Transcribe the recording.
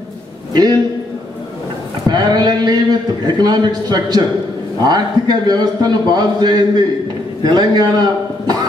In parallelly with economic structure, ఆర్థిక వ్యవస్థను బాగు చేయింది తెలంగాణ.